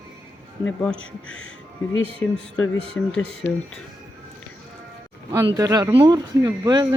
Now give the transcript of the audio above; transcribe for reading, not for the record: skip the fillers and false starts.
Не бачу. 8,180. Under Armour, New Balance.